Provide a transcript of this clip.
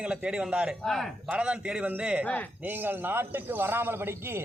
தேடி வந்தாரு. பரதன் தேடி வந்து நீங்கள் நாட்டுக்கு வராமல் படிக்கு.